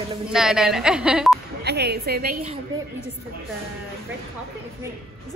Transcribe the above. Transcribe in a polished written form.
No. Okay, so there you have it. We just did the red carpet. Is it